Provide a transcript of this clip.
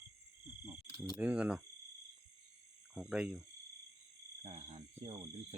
ลึกกันเนาะ ออกได้อยู่ กล้าหาญเขี้ยวดึงใส่